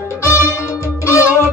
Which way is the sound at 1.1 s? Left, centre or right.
Left.